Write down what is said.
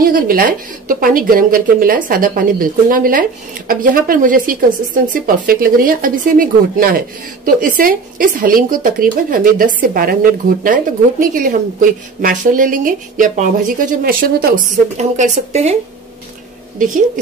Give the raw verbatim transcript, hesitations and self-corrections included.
अगर मिलाएं तो पानी गर्म करके मिलाएं, सादा पानी बिल्कुल ना मिलाएं। अब यहाँ पर मुझे इसकी कंसिस्टेंसी परफेक्ट लग रही है। अब इसे हमें घोटना है, तो इसे इस हलीम को तकरीबन हमें दस से बारह मिनट घोटना है। तो घोटने के लिए हम कोई मैशर ले लेंगे या पाव भाजी का जो मैशर होता है उससे भी हम कर सकते हैं। देखिए।